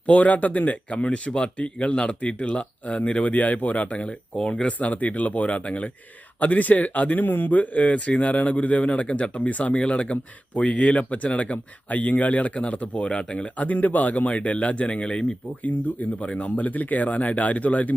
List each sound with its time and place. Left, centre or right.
0.0 s speech: left
4.4 s speech: centre
4.8 s speech: left